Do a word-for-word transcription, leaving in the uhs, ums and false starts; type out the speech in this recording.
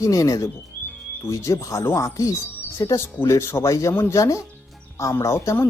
কিনে এনে দেব। তুই যে ভালো আঁকিস সেটা স্কুলের সবাই যেমন জানে, আমরাও তেমন।